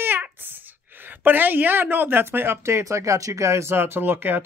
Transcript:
But hey, yeah, no, that's my updates. I got you guys to look at.